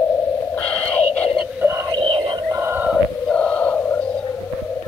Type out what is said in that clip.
I am the guardian of all souls.